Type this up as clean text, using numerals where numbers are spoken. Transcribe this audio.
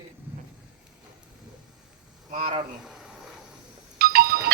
മാറാടുന്നു.